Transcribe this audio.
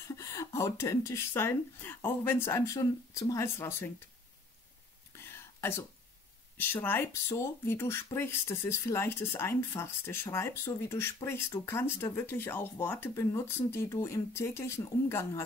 Authentisch sein, auch wenn es einem schon zum Hals raushängt. Also schreib so, wie du sprichst. Das ist vielleicht das Einfachste. Schreib so, wie du sprichst. Du kannst da wirklich auch Worte benutzen, die du im täglichen Umgang hast.